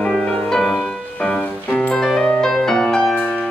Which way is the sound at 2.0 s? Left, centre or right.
Centre.